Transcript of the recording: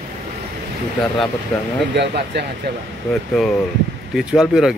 Sudah rapat banget. Tinggal pajang aja, Pak. Betul. Dijual piro?